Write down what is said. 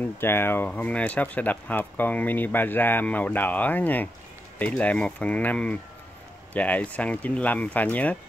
Chào, hôm nay shop sẽ đập hộp con mini Baja màu đỏ nha. Tỷ lệ 1/5, chạy xăng 95 pha nhớt.